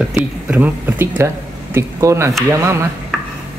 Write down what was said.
Bertiga, Tiko, Nadia, Mama.